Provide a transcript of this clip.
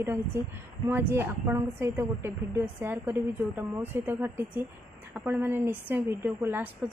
ରହିଛି। ମୁଁ ଆଜି ଆପଣଙ୍କ ସହିତ ଗୋଟେ ଭିଡ଼ିଓ ସେୟାର କରିବି, ଯେଉଁଟା ମୋ ସହିତ ଘଟିଛି। ଆପଣମାନେ ନିଶ୍ଚୟ ଭିଡ଼ିଓକୁ ଲାଷ୍ଟ।